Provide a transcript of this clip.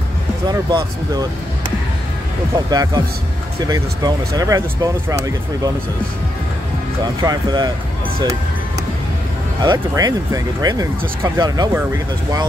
It's $100. We'll do it. We'll call backups. See if I get this bonus. I never had this bonus round. We get 3 bonuses. So I'm trying for that. Let's see. I like the random thing, because random just comes out of nowhere. We get this wild.